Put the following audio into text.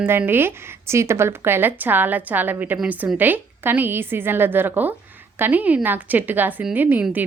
ఉందండి. చీతబలుపుకాయల చాలా చాలా విటమిన్స్ ఉంటాయి. కానీ ఈ సీజన్లో దొరకవు. కానీ నాకు చెట్టు కాసింది, నేను.